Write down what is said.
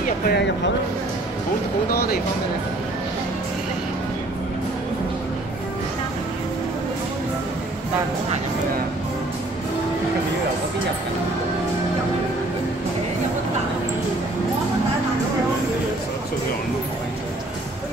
入去啊！入口好好多地方嘅。但係唔好行入去啊！要由嗰邊入嘅。